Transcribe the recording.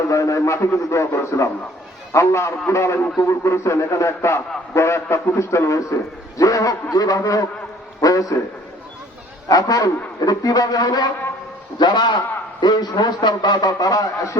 যায় নাই, মাঠে কিন্তু দোয়া করেছিলাম। আল্লাহ রাব্বুল আলামিন কবুল করেছেন। এখানে একটা বড় একটা প্রতিষ্ঠান হয়েছে, যে হোক যেভাবে হোক হয়েছে। এখন এটা কিভাবে হলো? যারা এই সংস্থার দাতা তারা এসে।